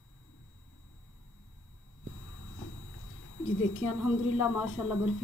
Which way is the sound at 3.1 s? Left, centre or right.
Left.